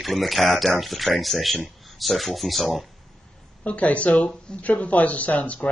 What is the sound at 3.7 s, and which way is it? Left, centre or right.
Speech, left.